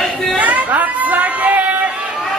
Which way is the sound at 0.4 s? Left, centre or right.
Right.